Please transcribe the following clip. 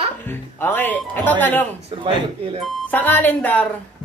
Okay, ito tanong. Survivor killer. Sa kalendar,